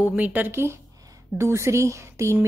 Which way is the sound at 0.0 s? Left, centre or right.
Right.